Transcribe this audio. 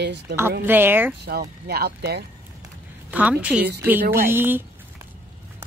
Up Is the room. There. So yeah, up there. Palm trees, baby.